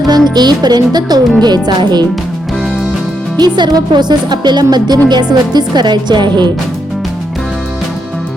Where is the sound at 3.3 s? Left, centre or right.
Right.